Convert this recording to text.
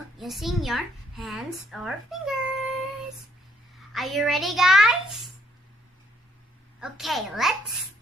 Using your hands or fingers. Are you ready, guys? Okay, let's